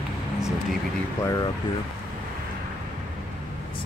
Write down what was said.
There's a DVD player up here.